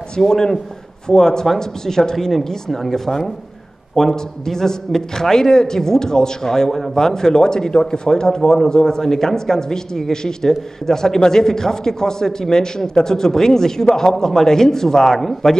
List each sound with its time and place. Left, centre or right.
0.2 s a man's voice: centre
15.0 s speech: centre